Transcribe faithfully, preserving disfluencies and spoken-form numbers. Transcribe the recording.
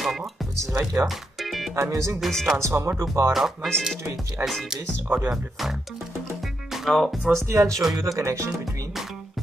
Which is right here. I'm using this transformer to power up my six two eight three I C based audio amplifier. Now firstly, I'll show you the connection between